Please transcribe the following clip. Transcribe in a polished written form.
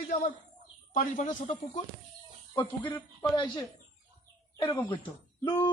এই যে আমার বাড়ির পাশে ছোট পুকুর, ওই পুকুরের পাড়ে এসে এরকম করতো। লু।